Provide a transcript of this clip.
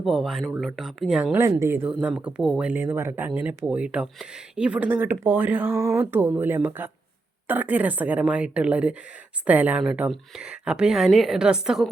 പോകാനുള്ളൂ കേട്ടോ. അപ്പോൾ ഞങ്ങൾ എന്ത് ചെയ്തു, നമുക്ക് പോവല്ലേ എന്ന് പറഞ്ഞിട്ട് അങ്ങനെ പോയിട്ടോ. ഇവിടുന്ന് ഇങ്ങോട്ട് പോരാൻ തോന്നൂല നമുക്ക്, അത്രയ്ക്ക് രസകരമായിട്ടുള്ളൊരു സ്ഥലമാണ് കേട്ടോ. അപ്പോൾ ഞാൻ ഡ്രസ്സൊക്കെ.